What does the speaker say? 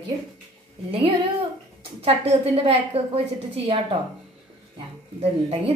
ഇല്ലെങ്കിൽ ഒരു ചട്ടുകത്തിന്റെ ബാക്കൊക്കെ വെച്ചിട്ട് ചെയ്യാം കേട്ടോ. ഞാൻ ഇതുണ്ടെങ്കിൽ.